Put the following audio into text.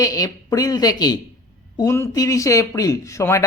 April থেকে 29শে April সময়টা।